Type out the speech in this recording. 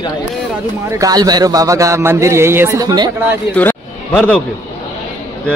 काल भैरव बाबा का मंदिर यही है सामने। तुरंत भर दो।